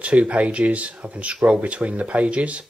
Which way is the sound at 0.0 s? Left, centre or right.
Right.